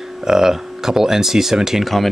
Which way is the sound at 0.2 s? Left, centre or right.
Centre.